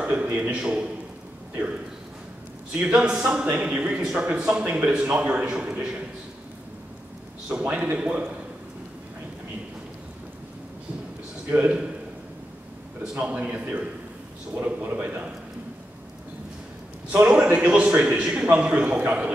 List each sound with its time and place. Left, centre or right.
0.0 s a man's voice: centre
2.7 s a man's voice: centre
7.4 s a man's voice: centre
11.5 s a man's voice: centre
13.0 s a man's voice: centre
17.1 s a man's voice: centre